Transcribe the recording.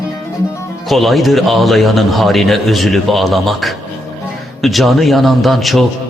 Kolaydır ağlayanın haline üzülüp ağlamak. Canı yanandan çok.